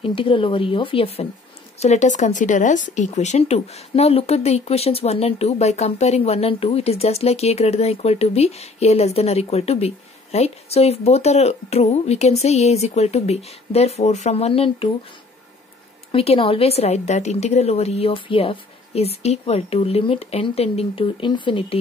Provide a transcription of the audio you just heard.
Integral over E of fn. So let us consider as equation 2. Now look at the equations 1 and 2. By comparing 1 and 2, it is just like a greater than or equal to b, a less than or equal to b, right? So if both are true, we can say a is equal to b. Therefore, from 1 and 2, we can always write that integral over E of f is equal to limit n tending to infinity.